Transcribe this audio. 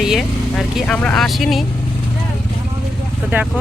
আর কি আমরা আসিনি। তো দেখো।